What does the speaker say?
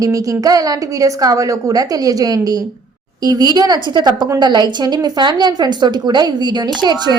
మీకు ఇంకా ఎలాంటి వీడియోస్ కావాలో కూడా తెలియజేయండి. ఈ వీడియో నచ్చితే తప్పకుండా లైక్ చేయండి. మీ family and friends తోటి కూడా ఈ వీడియోని షేర్ చేయండి.